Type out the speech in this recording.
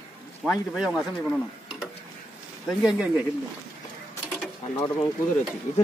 வாங்கிட்டு போய் அவங்க அசம்பிளி பண்ணணும். இங்கே இங்கே இங்கே. 9 ଟା କୁଦରେ ଅଛି।